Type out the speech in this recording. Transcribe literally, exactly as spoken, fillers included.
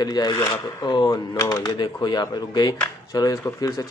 चली जाएगी यहाँ पे। ओ नो, ये देखो यहाँ पे रुक गई। चलो इसको फिर से।